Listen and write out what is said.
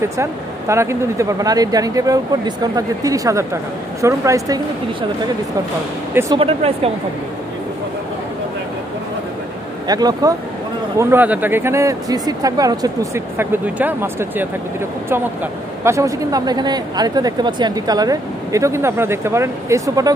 চান তারা কিন্তু নিতে পারবেন। আর এই ডাইনিং টেবিলের উপর ডিসকাউন্ট থাকছে 30,000 টাকা। শোরুম প্রাইস থেকে কিন্তু 30,000 টাকা ডিসকাউন্ট পাবেন। এই সোফাটার প্রাইস কেমন থাকবে? 1,15,000 টাকা। এখানে 3 সিট থাকবে আর হচ্ছে 2 সিট থাকবে, দুইটা মাস্টার চেয়ার থাকবে দুইটা, খুব চমৎকার। পাশাপাশি কিন্তু আমরা এখানে আরেকটা দেখতে পাচ্ছি অ্যান্টি কালারে, এটাও কিন্তু আপনারা দেখতে পারেন। এই সোফাটাও।